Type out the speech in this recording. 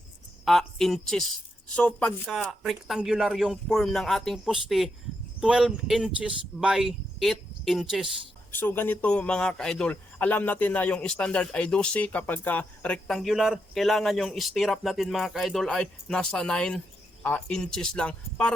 inches. So pagka rectangular yung form ng ating poste, 12 inches by 8 inches. So ganito mga ka-idol, alam natin na yung standard ay 12 kapag ka rectangular, kailangan yung stirrup natin mga ka-idol ay nasa 9 inches lang para